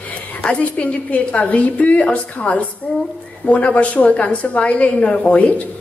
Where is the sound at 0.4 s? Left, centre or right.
Left.